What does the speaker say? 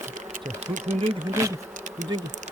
자, 훈증기, 훈증기, 훈증기.